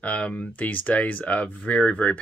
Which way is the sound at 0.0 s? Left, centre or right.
Left.